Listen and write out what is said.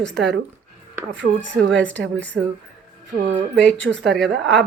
చూస్తారు, fruits vegetables wait చూస్తారు కదా. ఆ.